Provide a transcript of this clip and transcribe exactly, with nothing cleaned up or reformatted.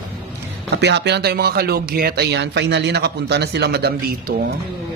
Happy-happy lang tayo mga kalugit. Ayan, finally nakapunta na sila madam dito.